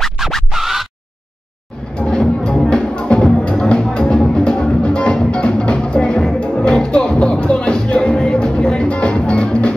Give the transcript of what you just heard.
Ну кто начнет?